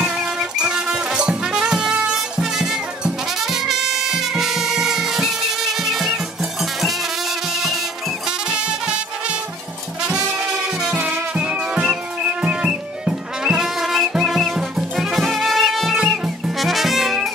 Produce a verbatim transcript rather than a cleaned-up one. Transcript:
(no speech)